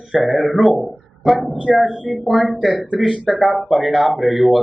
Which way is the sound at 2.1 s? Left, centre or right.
Centre.